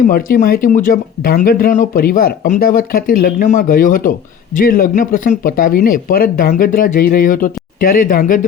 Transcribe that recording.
મળતી માહિતી મુજબ ધાંગધ્રાનો પરિવાર અમદાવાદ ખાતે લગ્નમાં ગયો હતો, જે લગ્ન પ્રસંગ પતાવીને પરત ધાંગધ્રા જઈ રહ્યો હતો, ત્યારે ધાંગધ્રા.